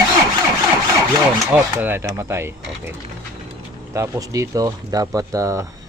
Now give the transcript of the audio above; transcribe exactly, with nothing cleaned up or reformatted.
Yun, off. Tayo, namatay. Okay. Tapos dito, dapat uh,